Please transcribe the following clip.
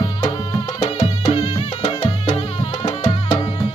(no speech)